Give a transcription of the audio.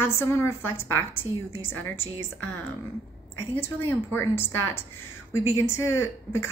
Have someone reflect back to you these energies. I think it's really important that we begin to become